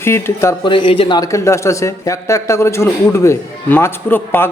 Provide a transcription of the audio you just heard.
Feed, তারপরে এই যে নারকেল ডাস্ট আছে, একটা একটা করে যখন উঠবে মাছ পুরো পাগল।